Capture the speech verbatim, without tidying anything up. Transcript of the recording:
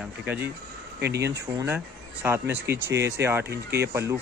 ठीक है जी, Indian chiffon है, साथ में इसकी छः से आठ इंच के ये पल्लू।